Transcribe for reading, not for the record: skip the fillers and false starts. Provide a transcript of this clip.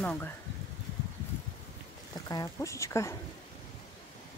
Много. Такая опушечка.